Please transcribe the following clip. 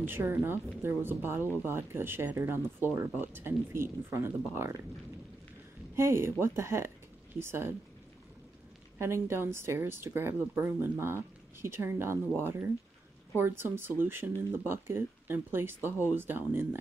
And sure enough, there was a bottle of vodka shattered on the floor about 10 feet in front of the bar. "Hey, what the heck?" he said. Heading downstairs to grab the broom and mop, he turned on the water, poured some solution in the bucket, and placed the hose down in there.